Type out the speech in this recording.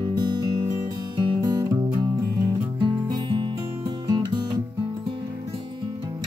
(no speech)